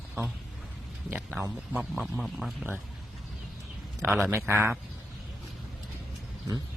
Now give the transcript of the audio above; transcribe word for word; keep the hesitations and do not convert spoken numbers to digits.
เอา ยัดเอามับมับมับมับเลย จะอร่อยไหมครับ หืม?